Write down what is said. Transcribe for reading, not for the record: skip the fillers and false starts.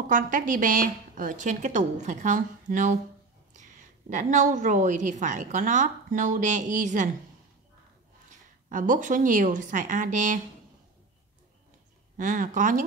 Con teddy bear ở trên cái tủ phải không? No. Đã no rồi thì phải có not. No there isn't. Book số nhiều thì xài are there. Có những.